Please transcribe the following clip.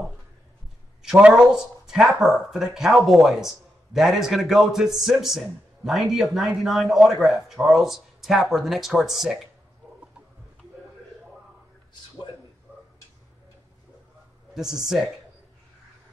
Charles Tapper for the Cowboys. That is going to go to Simpson. 90 of 99 autograph. Charles Tapper. The next card's sick. Sweating. This is sick.